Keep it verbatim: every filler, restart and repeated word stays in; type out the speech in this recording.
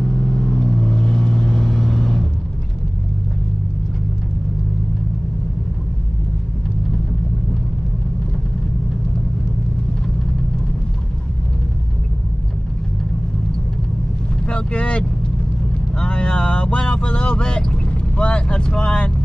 Felt good. I uh, went up a little bit, but that's fine.